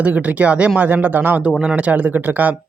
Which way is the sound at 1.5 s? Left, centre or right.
Right.